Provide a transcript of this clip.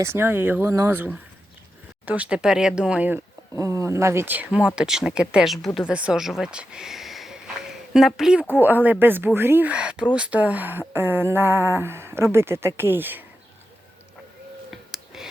Поясняю його назву. Тож тепер, я думаю, навіть маточники теж буду висаджувати на плівку, але без бугрів, просто робити такий.